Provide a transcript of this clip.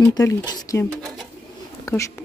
Металлические. Кашпо.